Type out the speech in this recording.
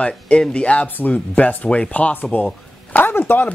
But in the absolute best way possible. I haven't thought